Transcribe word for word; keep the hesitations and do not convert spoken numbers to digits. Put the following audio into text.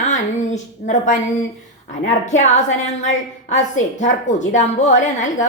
നൃപൻ. അനർഘ്യാസനങ്ങൾ അസിദ്ധർക്കുചിതം പോലെ നൽക.